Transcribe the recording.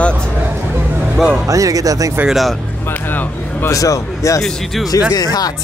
Bro, I need to get that thing figured out. I'm about to head out. But For sure. Yes. Yes, you do. She was getting hot.